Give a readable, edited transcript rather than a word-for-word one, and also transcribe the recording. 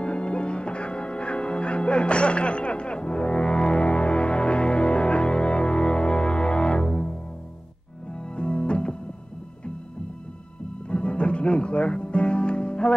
Afternoon, Claire.